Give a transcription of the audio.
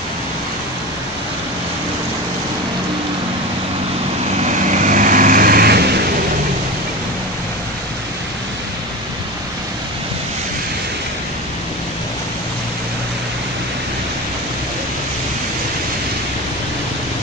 (no speech)